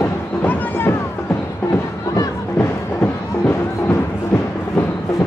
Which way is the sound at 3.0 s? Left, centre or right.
Left.